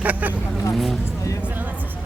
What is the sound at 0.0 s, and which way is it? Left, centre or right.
Speech, right.